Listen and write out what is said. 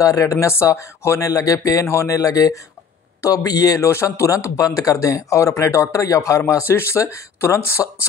Redness सा होने लगे, पेन होने लगे, तब ये लोशन तुरंत बंद कर दें और अपने डॉक्टर या फार्मासिस्ट से तुरंत।